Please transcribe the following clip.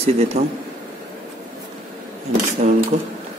देता हूँ N7 को।